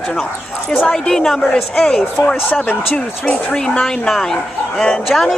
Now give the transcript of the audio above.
His ID number is A4723399. And Johnny,